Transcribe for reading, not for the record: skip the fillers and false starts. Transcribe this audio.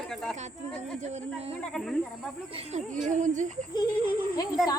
கார்த்திக் மூஞ்சி வருங்க. மூஞ்சி.